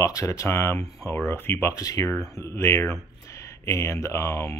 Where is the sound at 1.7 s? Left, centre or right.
Left.